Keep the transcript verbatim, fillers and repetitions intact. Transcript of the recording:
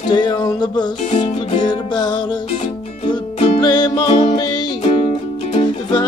Stay on the bus, forget about us, put the blame on me. If I